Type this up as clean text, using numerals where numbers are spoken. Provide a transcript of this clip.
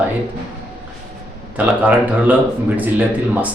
आहेत. त्याला कारण ठरलं बीड जिल्ह्यातील.